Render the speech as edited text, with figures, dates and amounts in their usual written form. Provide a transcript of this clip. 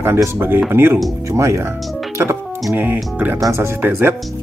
Dia sebagai peniru, cuma ya tetap ini kelihatan sasis TZ.